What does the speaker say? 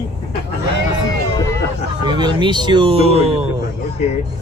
We will miss you. Okay.